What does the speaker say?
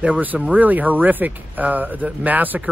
There were some really horrific massacres.